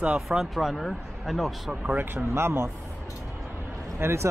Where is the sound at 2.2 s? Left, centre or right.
Right.